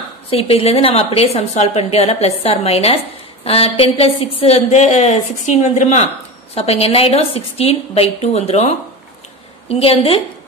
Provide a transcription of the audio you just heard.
So இப்போ இதுல இருந்து நம்ம அப்படியே சம் சால்வ் பண்ணிட்டே வரலாம். Plus or minus 10 plus 6 வந்து 16 வந்துருமா? ஸோ அப்போ இங்க என்ன ஆயிடும்? 16 பை 2 வந்துரும். இங்க வந்து.